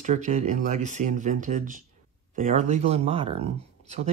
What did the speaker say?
Restricted in Legacy and Vintage. They are legal in Modern, so they